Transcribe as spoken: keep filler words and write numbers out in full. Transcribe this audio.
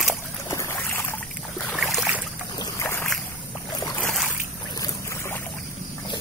(no speech)